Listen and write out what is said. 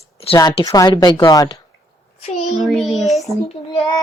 Ratified by God. Previously.